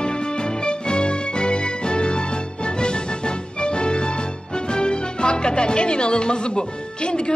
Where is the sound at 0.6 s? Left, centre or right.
Left.